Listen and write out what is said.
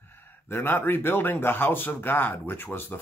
They're not rebuilding the house of God, which was the